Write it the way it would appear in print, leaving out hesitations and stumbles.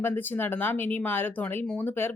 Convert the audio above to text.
അനുബന്ധിച്ച് നടന്ന മിനി മാരത്തോണിൽ 3 പേർ.